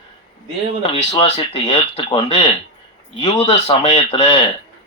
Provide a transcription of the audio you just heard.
தேவனை விசுவாசித்து ஏற்றுக்கொண்டு யூத சமயத்துல.